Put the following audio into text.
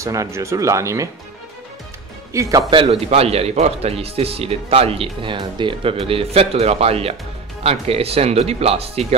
Personaggio sull'anime. Il cappello di paglia riporta gli stessi dettagli proprio dell'effetto della paglia, anche essendo di plastica.